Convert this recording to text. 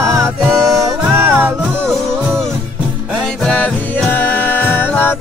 Deu a luz, em breve ela.